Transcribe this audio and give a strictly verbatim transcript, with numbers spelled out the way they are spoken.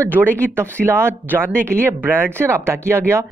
जोड़े की तफसीलात जानने के लिए ब्रांड से राब्ता किया गया।